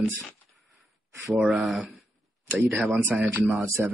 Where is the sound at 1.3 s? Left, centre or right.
Centre.